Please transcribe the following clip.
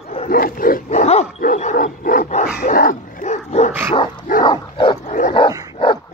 (no speech)